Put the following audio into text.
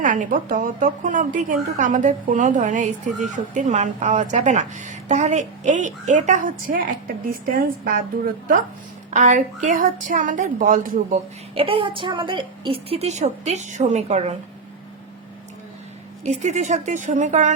না নিব ততক্ষণ অবধি কিন্তু আমাদের কোনো ধরনের স্থিতিশক্তির মান পাওয়া যাবে না। তাহলে এটা হচ্ছে একটা ডিস্টেন্স বা দূরত্ব, আর কে হচ্ছে আমাদের বল ধ্রুবক। এটাই হচ্ছে আমাদের স্থিতিশক্তির সমীকরণ। স্থিতিশক্তির সমীকরণ।